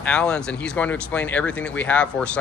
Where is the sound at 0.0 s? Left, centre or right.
Centre.